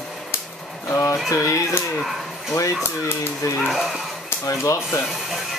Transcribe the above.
Oh, too easy. Way too easy. Oh, he blocked it.